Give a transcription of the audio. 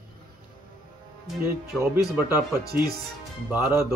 ये 24/25 12।